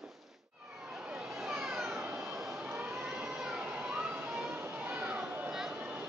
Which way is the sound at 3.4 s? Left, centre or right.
Centre.